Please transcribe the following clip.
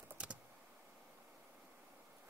(no speech)